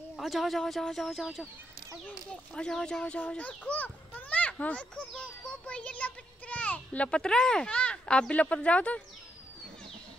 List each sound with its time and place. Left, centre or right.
0.1 s speech: centre
2.5 s a child's voice: centre